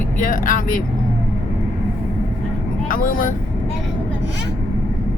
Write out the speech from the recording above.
เยอะอ่ะบีบ เอามือ แม่มือแบบนี้